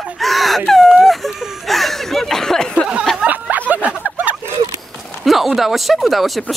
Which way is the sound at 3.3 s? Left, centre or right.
Right.